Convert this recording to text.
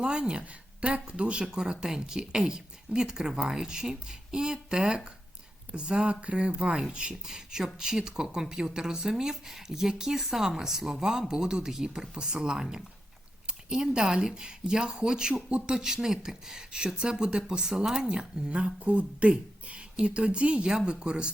Тег дуже коротенький, A відкриваючий і тег закриваючий, щоб чітко комп'ютер розумів, які саме слова будуть гіперпосиланням. І далі я хочу уточнити, що це буде посилання на куди. І тоді я використовую.